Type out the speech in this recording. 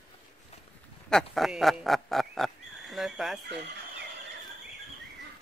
Sí, no es fácil.